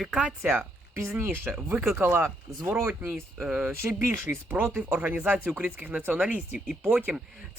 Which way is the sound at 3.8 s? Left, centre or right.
Right.